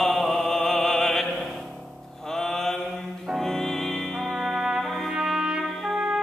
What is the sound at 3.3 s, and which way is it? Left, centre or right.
Music, centre.